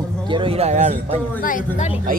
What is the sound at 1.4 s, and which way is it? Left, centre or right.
Speech, left.